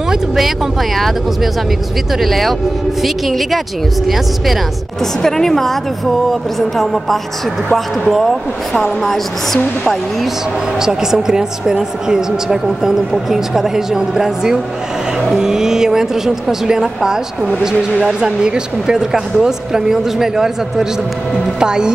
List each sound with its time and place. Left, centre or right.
0.9 s a woman's voice: centre
5.2 s a woman's voice: centre
10.8 s speech: centre